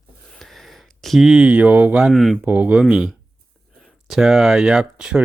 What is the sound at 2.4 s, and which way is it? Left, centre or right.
Speech, right.